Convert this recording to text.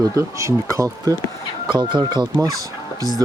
Şimdi kalktı. Kalkar kalkmaz biz de